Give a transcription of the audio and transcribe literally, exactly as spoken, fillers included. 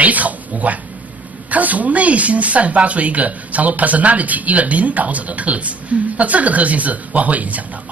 美丑无关，它是从内心散发出一个常说 personality，一个领导者的特质。嗯，那这个特性是往往会影响到。